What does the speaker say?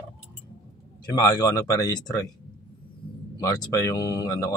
Kasi maaga ako nagparehistro eh. March pa yung ano ko.